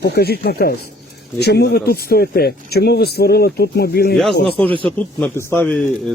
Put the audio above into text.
Покажіть наказ. Чому ви Який наказ? тут стоїте? Чому ви створили тут мобільний Я пост? знаходжуся тут на підставі.